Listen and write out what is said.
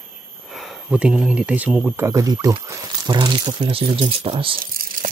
Buti na lang hindi tayo sumugod kaagad dito. Marami pa pala sila dyan sa taas.